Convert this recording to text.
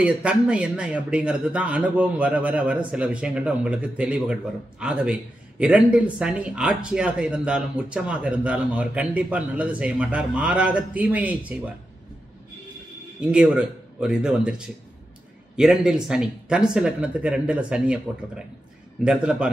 தன்மை என்ன அப்படிங்கிறது தான் அனுபவம் வர வர வர சில விஷயங்கள்ல உங்களுக்கு தெளிவுகள் வரும். ஆகவே இரண்டில் சனி ஆட்சியாக இருந்தாலும் உச்சமாக இருந்தாலும் அவர் கண்டிப்பா நல்லது செய்ய மாட்டார், மாறாக தீமையை செய்வார். இங்கே ஒரு இது வந்துருச்சு. இரண்டில் சனி, தனுசு லக்னத்துக்கு ரெண்டுல சனியை போட்டிருக்கிறேன். இந்த இடத்துல பாருங்க.